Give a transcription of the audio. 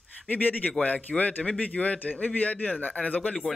Maybe hadi ingekuwa ya Kiwete, maybe Kiwete, maybe hadi anaweza kuwa alikuwa.